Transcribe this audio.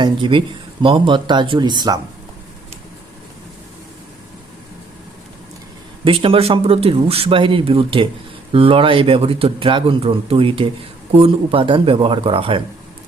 আইনজীবী মোহাম্মদ তাজুল ইসলাম। 20 নম্বর, সম্প্রতি রুশ বাহিনীর বিরুদ্ধে লড়াইয়ে ব্যবহৃত ড্রাগন ড্রোন তৈরিতে কোন উপাদান ব্যবহার করা হয়?